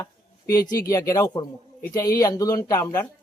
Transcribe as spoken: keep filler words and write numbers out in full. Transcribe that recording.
PHE গিয়া ঘেরাও করবো। এটা এই আন্দোলনটা আমরা।